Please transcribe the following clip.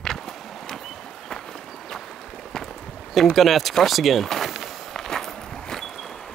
I think I'm gonna have to cross again.